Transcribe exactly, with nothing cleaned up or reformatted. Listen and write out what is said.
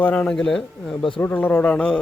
പോകാനാണെങ്കിൽ bus റൂട്ടുള്ള റോഡാണ്.